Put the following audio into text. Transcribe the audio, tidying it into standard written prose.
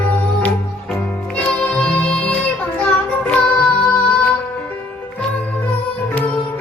내 맘 작은.